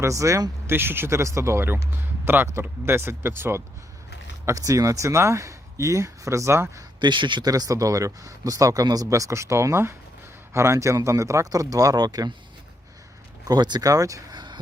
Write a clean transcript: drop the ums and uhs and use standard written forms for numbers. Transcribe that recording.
Фрези 1400 доларів. Трактор 10 500 акційна ціна і фреза 1400 доларів. Доставка в нас безкоштовна. Гарантія на даний трактор 2 роки. Кого цікавить,